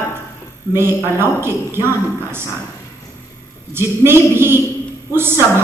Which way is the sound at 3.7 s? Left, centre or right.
Right.